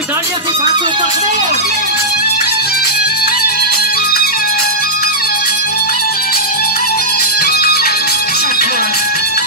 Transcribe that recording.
डांडिया से हाथ ऊपर।